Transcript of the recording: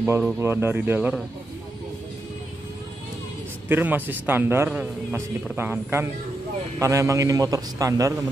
Baru keluar dari dealer. Setir masih standar, masih dipertahankan karena emang ini motor standar, teman.